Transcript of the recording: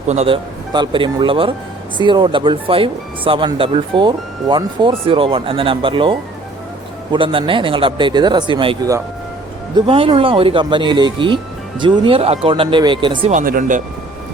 ക്കുന്നത്. താല്പര്യമുള്ളവർ 0557441401 എന്ന നമ്പറിലോ ഉടൻ തന്നെ നിങ്ങളുടെ അപ്ഡേറ്റ് ചെയ്ത് റെസ്യൂം അയക്കുക. ദുബായിലുള്ള ഒരു കമ്പനിയിലേക്ക് junior accountant vacancy വന്നിട്ടുണ്ട്.